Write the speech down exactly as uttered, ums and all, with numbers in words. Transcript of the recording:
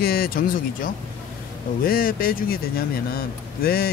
이게 정석이죠. 왜 빼주게 되냐면은 왜